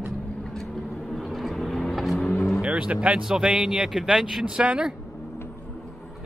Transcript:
Here's the Pennsylvania Convention Center.